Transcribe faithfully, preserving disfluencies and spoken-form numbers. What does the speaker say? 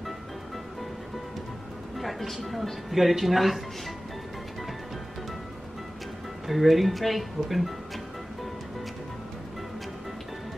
Got itchy nose. You got itchy nose? Are you ready? Ready. Open.